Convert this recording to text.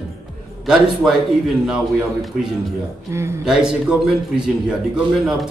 That is why even now we have a prison here. There is a government prison here. The government have